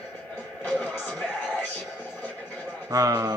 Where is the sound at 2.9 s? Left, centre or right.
Right.